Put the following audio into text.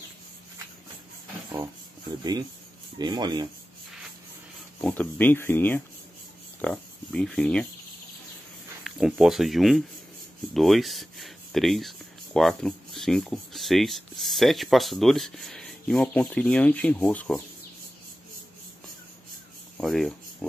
Ó, ela é bem, bem molinha. Ponta bem fininha, tá? Bem fininha. Composta de 1, 2, 3, 4, 5, 6, 7 passadores e uma ponteirinha anti-enrosco, ó. Olha aí, ó.